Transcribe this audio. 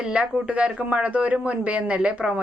എല്ലാ കൂട്ടുകാർക്കും മഴ തോരും മുൻപേ എന്നല്ലേ പ്രൊമോ.